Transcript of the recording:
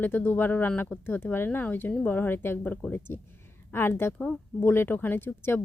তো দুবারও রান্না করতে হতে পারে না, ওই জন্য বড় হাঁড়িতে একবার করেছি। আর দেখো বুলেট ওখানে চুপচাপ।